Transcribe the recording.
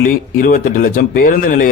28 லட்சம். பேருந்து நிலைய.